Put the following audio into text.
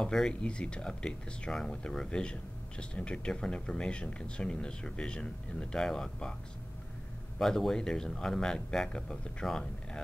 Very easy to update this drawing with a revision. Just enter different information concerning this revision in the dialog box. By the way, there's an automatic backup of the drawing.